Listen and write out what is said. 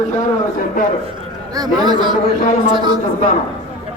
విషయాలు వాళ్ళు చెప్పారు. నేను రెండు విషయాలు మాత్రం చెప్తాను.